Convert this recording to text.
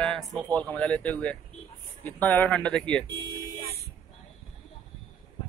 Snowfall का मजा लेते हुए। इतना ज़्यादा ठंड है देखिए।